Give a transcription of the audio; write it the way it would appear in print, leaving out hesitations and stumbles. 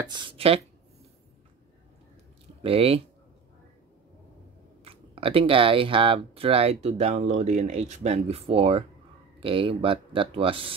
Let's check. Okay. I think I have tried to download in HBand before. Okay, but that was